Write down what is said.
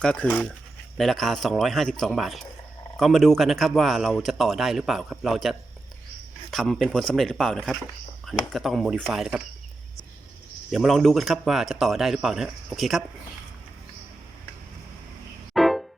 ก็คือในราคา 252 บาท ก็มาดูกันนะครับว่าเราจะต่อได้หรือเปล่าครับ เราจะ ทำเป็นผลสำเร็จหรือเปล่านะครับ อันนี้ก็ต้อง modify นะครับ เดี๋ยวมาลองดูกันครับว่าจะต่อได้หรือเปล่านะฮะโอเคครับ